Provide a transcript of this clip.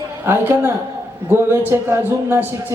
ऐका ना, गोव्याचे काजू नाशिकचे.